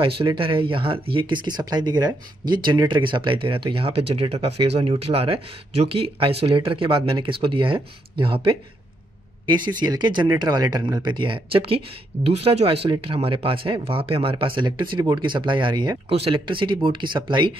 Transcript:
Isolator है यहाँ ये किसकी सप्लाई दे रहा है, ये जनरेटर की सप्लाई दे रहा है। तो यहाँ पे जनरेटर का फेज और न्यूट्रल आ रहा है, जो कि आइसोलेटर के बाद मैंने किसको दिया है, यहाँ पे ACCL के जनरेटर वाले टर्मिनल पे दिया है। जबकि दूसरा जो आइसोलेटर हमारे पास है वहां पे हमारे पास इलेक्ट्रिसिटी बोर्ड की सप्लाई आ रही है। उस इलेक्ट्रिसिटी बोर्ड की सप्लाई